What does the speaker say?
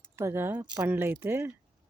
కొత్తగా పండ్లు అయితే.